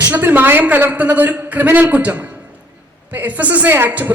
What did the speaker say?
ഭക്ഷണത്തിൽ മായം കലർത്തുന്നത് ഒരു ക്രിമിനൽ കുറ്റമാണ്. FSSAI act.